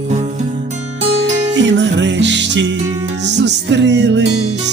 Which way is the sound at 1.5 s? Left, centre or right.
Right.